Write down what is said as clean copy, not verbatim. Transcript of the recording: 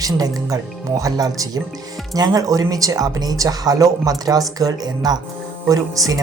രംഗങ്ങൾ മോഹൻലാൽ ചെയ്യും. ഞങ്ങൾ ഒരുമിച്ച് അഭിനയിച്ച ഹലോ മദ്രാസ് ഗേൾ എന്ന ഒരു സിനിമ.